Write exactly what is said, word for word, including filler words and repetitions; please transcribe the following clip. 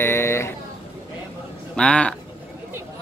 Mak.